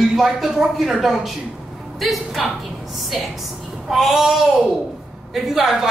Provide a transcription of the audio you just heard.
Do you like the pumpkin or don't you? This pumpkin is sexy. Oh! If you guys